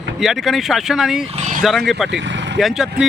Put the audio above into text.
या ठिकाणी शासन आणि जरांगे पाटील यांच्यातली.